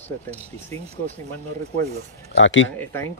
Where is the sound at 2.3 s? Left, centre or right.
Left.